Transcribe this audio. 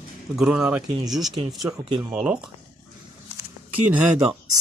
الكرونه راه كاين جوج، كاين مفتوح وكاين المغلوق. كاين هذا.